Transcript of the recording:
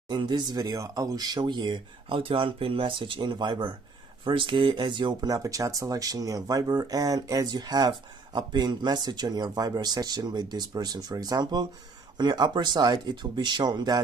In this video, I will show you how to unpin message in Viber. Firstly, as you open up a chat selection in your Viber and as you have a pinned message on your Viber section with this person, for example, on your upper side it will be shown that